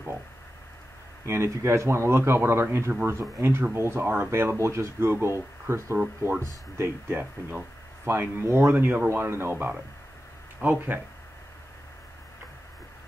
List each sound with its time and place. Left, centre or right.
1.2 s speech: right